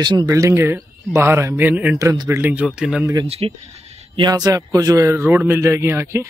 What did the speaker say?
Station building है बाहर है, main entrance building जो होती है नंदगंज की। यहाँ से आपको जो है रोड मिल जाएगी यहाँ की।